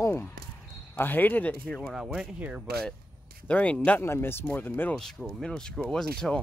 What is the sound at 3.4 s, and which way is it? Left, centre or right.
Speech, centre.